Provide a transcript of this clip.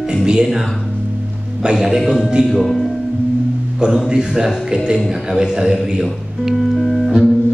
En Viena bailaré contigo con un disfraz que tenga cabeza de río.